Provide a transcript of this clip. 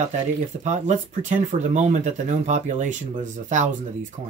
That if the let's pretend for the moment that the known population was 1,000 of these coins.